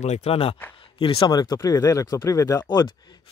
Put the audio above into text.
Elektrana ili samo elektroprivreda od.